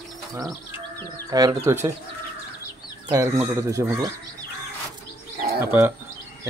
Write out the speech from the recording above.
ആ ടയറെടുത്ത് വെച്ച്, ടയർ ഇങ്ങോട്ടെടുത്ത് വെച്ച് മക്കളെ. അപ്പോൾ.